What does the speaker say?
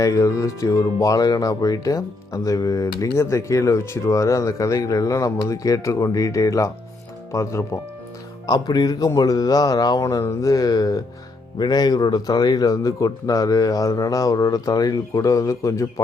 விநாயகர் வந்து ஒரு பாலகனாக போயிட்டு அந்த லிங்கத்தை கீழே வச்சிருவார். அந்த கதைகள் எல்லாம் நம்ம வந்து கேட்டிருக்கோம், டீட்டெயிலாக பார்த்துருப்போம். அப்படி இருக்கும் பொழுது தான் ராவணன் வந்து விநாயகரோட தலையில் வந்து கொட்டினார். அதனால அவரோட தலையில் கூட வந்து கொஞ்சம்